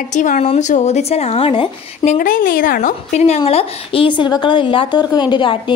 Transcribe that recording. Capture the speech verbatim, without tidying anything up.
Active ആണോ എന്ന് ചോദിച്ചാൽ ആണ്. നിങ്ങളുടെ കയ്യിൽ ഏതാണോ. പിന്നെ ഞങ്ങൾ ഈ സിൽവർ കളർ ഇല്ലാത്തവർക്ക് വേണ്ടി ഒരു ആക്റ്റീവ്.